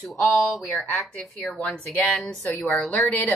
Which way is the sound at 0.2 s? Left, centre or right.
Centre.